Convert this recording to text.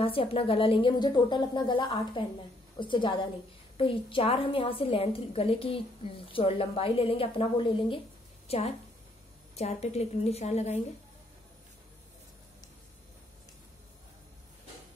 यहाँ से अपना गला लेंगे। मुझे टोटल अपना गला 8 पहनना है, उससे ज़्यादा नहीं। तो 4 हम यहाँ से लेंथ गले की लंबाई ले लेंगे, अपना वो ले लेंगे 4 पे क्लिक निशान लगाएंगे।